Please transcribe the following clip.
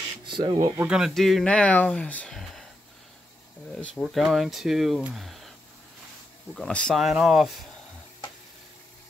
So what we're gonna do now is we're gonna sign off.